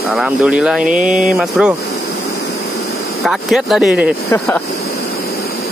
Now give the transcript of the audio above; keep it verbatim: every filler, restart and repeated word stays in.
Alhamdulillah ini Mas Bro. Kaget tadi ini.